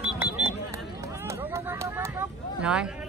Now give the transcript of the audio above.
No.